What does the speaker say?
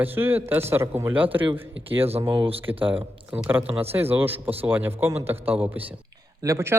Працює тестер акумуляторів, який я замовив з Китаю. Конкретно на цей залишу посилання в коментах та в описі. Для початку.